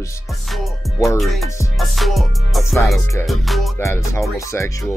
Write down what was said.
Words. That's not okay. That is homosexual.